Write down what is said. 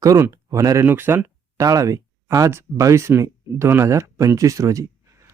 करून होणारे नुकसान टाळावे. आज 22 मे 2025 रोजी.